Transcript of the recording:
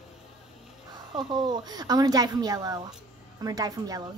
Oh, I'm going to die from yellow. I'm going to die from yellow.